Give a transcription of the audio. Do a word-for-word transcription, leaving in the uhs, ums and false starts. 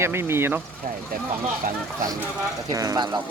ไม่มีเนาะ ใช่ แต่ฟังฟังฟังประเทศเพื่อนบ้านเรา